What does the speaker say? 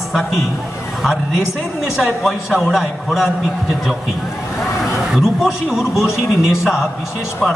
Psaki, আর রেসের নেশায় পয়সা ওড়ায় ঘোড়ার পিঠে জকি। রূপসী উর্বশীর নেশা বিশেষ।